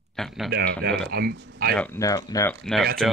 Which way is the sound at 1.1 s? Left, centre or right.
Right.